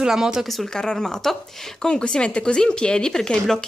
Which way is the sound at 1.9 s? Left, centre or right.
Centre.